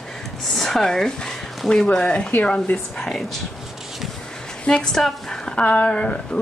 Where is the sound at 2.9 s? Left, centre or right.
Centre.